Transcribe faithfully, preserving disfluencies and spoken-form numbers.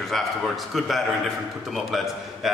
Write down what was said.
Afterwards, good, bad or indifferent, put them up, lads. Uh,